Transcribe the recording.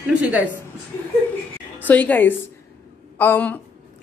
Let me show you guys. So you guys,